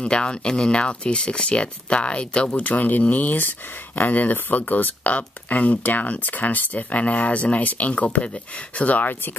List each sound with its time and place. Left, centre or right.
0.0 s speech: centre
2.6 s speech: left